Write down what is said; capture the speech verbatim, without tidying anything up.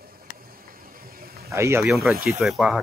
Ahí había un ranchito de paja.